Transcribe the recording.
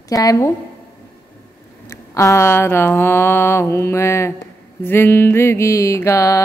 क्या है वो? आ रहा हूँ मैं जिंदगी का।